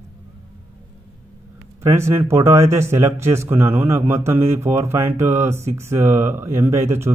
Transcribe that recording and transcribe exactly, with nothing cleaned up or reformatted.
Friends, నేను photo అయితే select చేసుకున్నాను. నాకు మొత్తం ఇది four point six MB అయితే చూ.